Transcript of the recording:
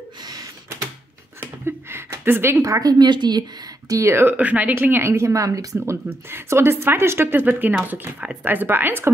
Deswegen packe ich mir die Schneideklinge eigentlich immer am liebsten unten. So, und das zweite Stück, das wird genauso gefalzt. Also bei 1,5